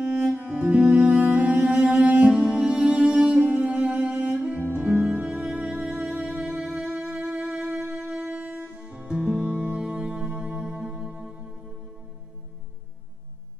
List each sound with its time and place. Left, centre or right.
0.4 s music: right
2.3 s music: centre
4.7 s music: centre